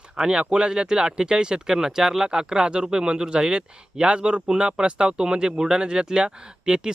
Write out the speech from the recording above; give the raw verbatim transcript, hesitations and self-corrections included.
आणि अकोला जिल्ह्यातील अठ्ठेचाळीस शेतकऱ्यांना चार लाख अकरा हजार रुपये मंजूर झालेले आहेत. याचबरोबर पुन्हा प्रस्ताव तो म्हणजे बुलढाणा जिल्ह्यातल्या तेहतीस.